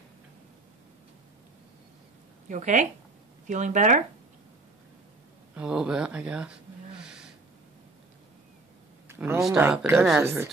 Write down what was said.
You okay? Feeling better? A little bit, I guess. Yeah. When you stop, it actually hurts.